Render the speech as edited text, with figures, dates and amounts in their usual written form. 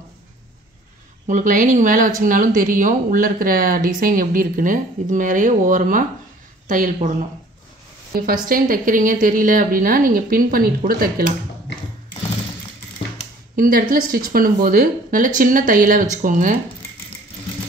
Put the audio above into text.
உங்களுக்கு லைனிங் மேலே வச்சிங்கனாலும் தெரியும் உள்ளே இருக்கிற டிசைன் எப்படி இருக்குன்னு. இது மேலேயே ஓரமாக தையல் போடணும். நீங்கள் ஃபஸ்ட் டைம் தைக்கிறீங்க தெரியல அப்படின்னா நீங்கள் பின் பண்ணிட்டு கூட தைக்கலாம். இந்த இடத்துல ஸ்டிச் பண்ணும்போது நல்லா சின்ன தையலாக வச்சுக்கோங்க.